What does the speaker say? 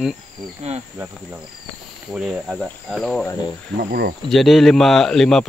Berapa kilo? Boleh agak alo ada. 50. Jadi 50.